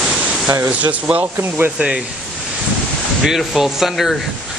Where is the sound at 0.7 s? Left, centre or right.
Right.